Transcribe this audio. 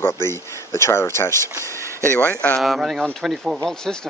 Got the trailer attached. Anyway, running on 24 volt system.